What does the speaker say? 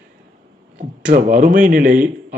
குற்ற வறுமை நிலை.